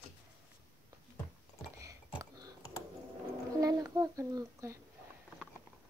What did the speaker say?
Dan aku akan membuka.